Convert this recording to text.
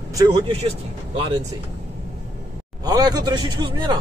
Přeju hodně štěstí, mládenci. Ale jako trošičku změna.